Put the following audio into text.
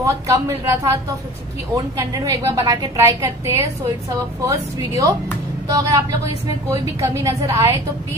बहुत कम मिल रहा था, तो सोचा कि ओन कंटेंट में एक बार बना के ट्राई करते हैं। So it's our first video. तो अगर आप लोग को इसमें कोई भी कमी नजर आए तो प्लीज।